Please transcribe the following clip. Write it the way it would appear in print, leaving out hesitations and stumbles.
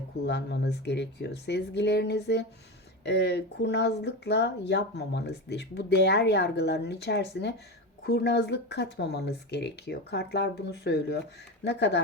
Kullanmanız gerekiyor. Sezgilerinizi kurnazlıkla yapmamanız, bu değer yargılarının içerisine kurnazlık katmamanız gerekiyor. Kartlar bunu söylüyor. Ne kadar